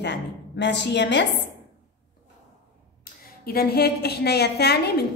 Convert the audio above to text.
ثاني. ماشي يا مس؟ إذا هيك إحنا يا ثاني.